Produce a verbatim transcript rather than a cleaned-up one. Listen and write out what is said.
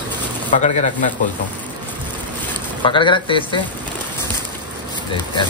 पकड़ के रख, मैं खोलता हूँ। पकड़ के रख तेज से। देख।